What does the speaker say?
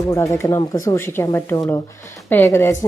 കൂടാതെയൊക്കെ നമുക്ക് സൂക്ഷിക്കാൻ പറ്റുള്ളൂ. അപ്പോൾ ഏകദേശം.